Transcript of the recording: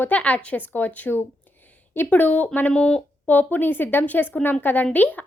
Add చేసుకోవచ్చు. ఇప్పుడు మనము పోపుని సిద్ధం చేసుకున్నాం కదండి.